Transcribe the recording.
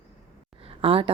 8.